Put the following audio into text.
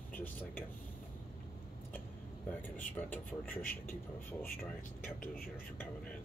Just thinking. I could have spent them for attrition to keep them at full strength and kept those units from coming in.